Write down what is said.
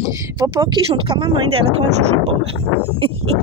Vou pôr aqui junto com a mamãe dela, que é uma jujubona.